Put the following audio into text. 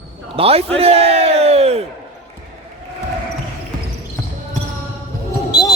나이스 리!